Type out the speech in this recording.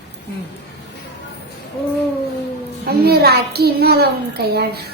Mummy, rakhi ಇನ್ನೂ ಅದಾವ ಅವನ ಕೈಯಾಗ.